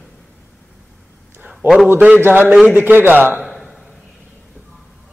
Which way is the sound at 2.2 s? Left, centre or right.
Right.